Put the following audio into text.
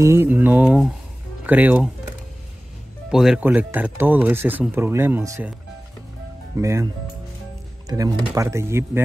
Y no creo poder colectar todo, ese es un problema, o sea. Vean, tenemos un par de jeep, vean.